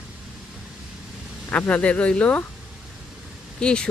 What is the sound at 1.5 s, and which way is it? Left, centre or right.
Speech, left.